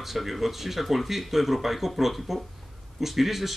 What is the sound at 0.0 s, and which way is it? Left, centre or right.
Speech, centre.